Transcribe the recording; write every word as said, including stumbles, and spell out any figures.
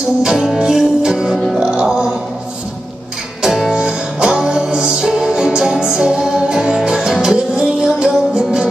Won't get you off. Always really dancer, living your love in the